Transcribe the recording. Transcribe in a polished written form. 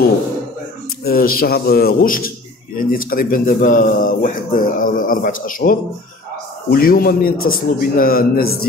شهر غشت، يعني تقريبا دابا واحد 4 أشهر. واليوم منين اتصلوا بنا الناس.